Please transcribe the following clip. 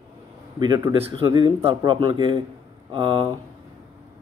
ভিডিঅ'টো ডেছক্ৰিপশ্যনত দি দিম। তাৰ পৰা আপোনালোকে।